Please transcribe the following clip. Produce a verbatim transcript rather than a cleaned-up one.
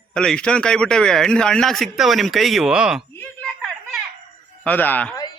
ಅಲ್ಲ, ಇಷ್ಟೊಂದು ಕೈ ಬಿಟ್ಟವೆ. ಹಣ್ಣು ಹಣ್ಣಾಗಿ ಸಿಗ್ತಾವ ನಿಮ್ಮ ಕೈಗೆ ಇವು? ಈಗ್ಲೇ ಕಡಿಮೆ. ಹೌದಾ?